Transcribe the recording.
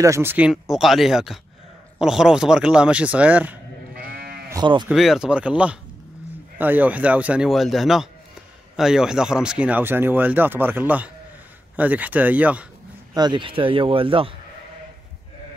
علاش مسكين وقع ليه هكا. والخروف تبارك الله ماشي صغير، خروف كبير تبارك الله. ها هي وحده عاوتاني والده هنا، ها هي وحده أخرى مسكينه عاوتاني والده تبارك الله. هذيك حتى هي، هذيك حتى هي والده.